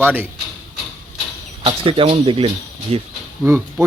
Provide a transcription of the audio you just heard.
বাড়ে। আজকে কেমন দেখলেন ভিড়? হুম।